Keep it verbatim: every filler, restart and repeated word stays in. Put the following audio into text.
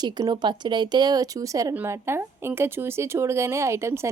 Chicken పచ్చడి అయితే చూసారనమాట. ఇంకా చూసి చూడగానే ఐటమ్స్.